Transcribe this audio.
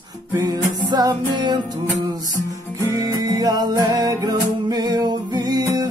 Pensamentos que alegram meu viver.